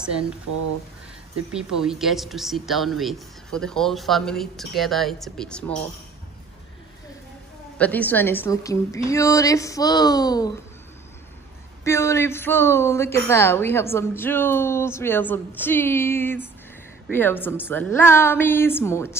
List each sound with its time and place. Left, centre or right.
0.5 s speech: right
1.5 s speech: centre
7.7 s a woman's voice: centre
11.8 s a woman's voice: centre